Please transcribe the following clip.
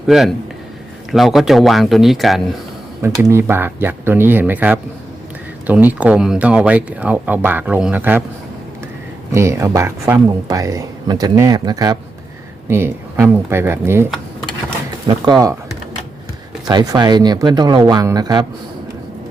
เพื่อน เราก็จะวางตัวนี้กัน มันจะมีบากหยักตัวนี้เห็นไหมครับ ตรงนี้กลมต้องเอาไว้เอาบากลงนะครับ นี่เอาบากฟ้ำลงไป มันจะแนบนะครับ นี่ฟ้ำลงไปแบบนี้ แล้วก็ สายไฟเนี่ยเพื่อนต้องระวังนะครับ